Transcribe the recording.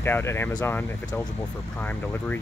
Out at Amazon if it's eligible for Prime delivery.